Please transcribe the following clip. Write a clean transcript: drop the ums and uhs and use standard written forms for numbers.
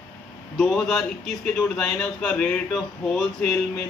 2021 के जो डिज़ाइन है उसका रेट होलसेल में।